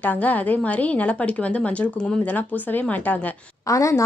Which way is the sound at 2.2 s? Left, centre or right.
Left.